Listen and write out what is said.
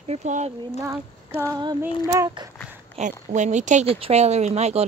You're probably not coming back. And when we take the trailer, we might go